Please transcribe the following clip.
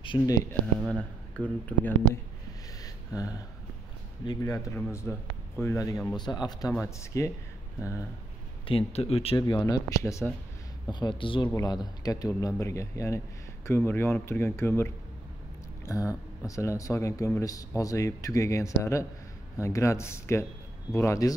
Shunday mana ko'rinib turgandek, regulyatorimizni qo'yiladigan bo'lsa, avtomatik tentni o'chib yonib ishlasa nihoyatda zo'r bo'ladi kotel bilan birga. Ya'ni ko'mir yonib turgan ko'mir, masalan, solgan ko'miringiz ozayib tugagan sari gradusga buradingiz.